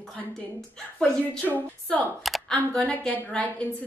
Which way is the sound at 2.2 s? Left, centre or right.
Centre.